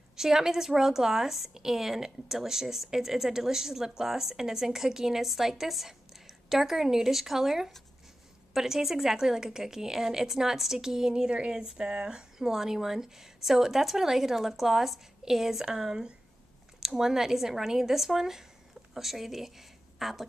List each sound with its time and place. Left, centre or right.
0.1 s speech: centre
11.2 s speech: right; by 20.2 s centre